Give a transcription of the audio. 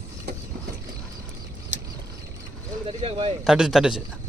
தட்டுச்சு தட்டுச்சு.